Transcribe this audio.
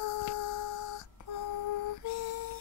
ごめん。